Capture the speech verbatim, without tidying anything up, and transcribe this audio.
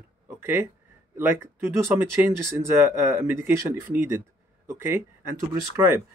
Okay, like to do some changes in the uh, medication if needed, okay, and to prescribe.